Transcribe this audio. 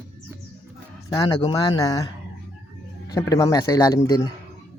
Sana gumana. Siyempre mamaya sa ilalim din.